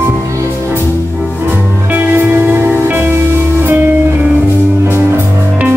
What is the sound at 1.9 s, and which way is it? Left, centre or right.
Music, right.